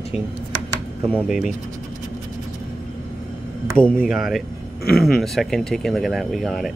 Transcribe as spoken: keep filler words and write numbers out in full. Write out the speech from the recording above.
Come on, baby. Boom, we got it. The second ticket, look at that, we got it.